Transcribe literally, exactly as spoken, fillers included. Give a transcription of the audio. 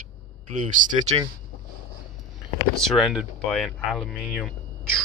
Blue stitching, surrounded by an aluminium.